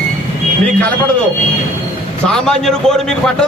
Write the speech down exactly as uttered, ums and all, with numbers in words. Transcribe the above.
మీకు కనపడదు, సామాన్యుడు కూడా మీకు పట్టదు.